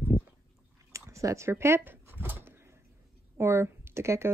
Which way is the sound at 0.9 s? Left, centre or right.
Right.